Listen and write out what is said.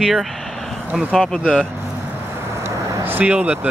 Here on the top of the seal that the